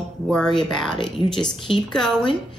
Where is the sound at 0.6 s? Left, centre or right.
Centre.